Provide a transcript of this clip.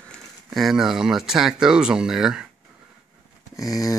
And I'm going to tack those on there. And